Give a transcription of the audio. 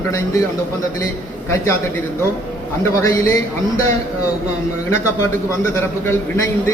ஒன்றிணைந்து அந்த ஒப்பந்தத்திலே கைச்சாத்திட்டிருந்தோம். அந்த வகையிலே அந்த இணக்கப்பாட்டுக்கு வந்த தரப்புகள் இணைந்து.